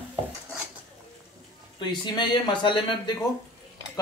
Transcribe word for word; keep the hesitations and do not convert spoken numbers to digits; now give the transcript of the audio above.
तो इसी में ये मसाले में देखो।